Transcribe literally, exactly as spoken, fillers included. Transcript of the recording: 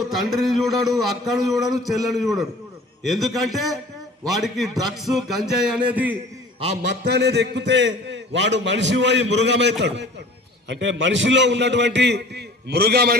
తండ్రిని చూడడు, అక్కను చూడడు, చెల్లెని చూడడు. ఎందుకంటే వాడికి డ్రగ్స్, గంజాయి అనేది, ఆ మత్తు అనేది ఎక్కితే వాడు మనిషి పోయి మృగమవుతాడు. అంటే మనిషిలో ఉన్నటువంటి మృగం.